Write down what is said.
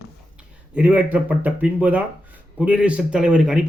நிறைவேற்றப்பட்ட பின்புதான் குடியரசுத் தலைவருக்கு அனுப்பி.